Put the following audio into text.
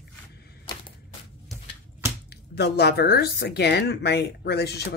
The Lovers, again, my relationship with